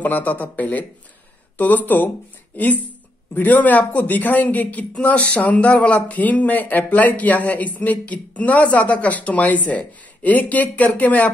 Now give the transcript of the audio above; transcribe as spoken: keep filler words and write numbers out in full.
बनाता था पहले। तो दोस्तों इस वीडियो में आपको दिखाएंगे कितना शानदार वाला थीम मैं अप्लाई किया है, इसमें कितना ज्यादा कस्टमाइज है। एक एक करके मैं।